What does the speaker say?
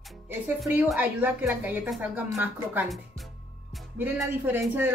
Ese frío ayuda a que las galletas salgan más crocantes. Miren la diferencia de